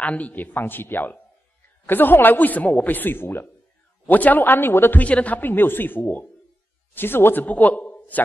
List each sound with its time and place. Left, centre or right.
0.0 s speech: centre
5.0 s a man's voice: centre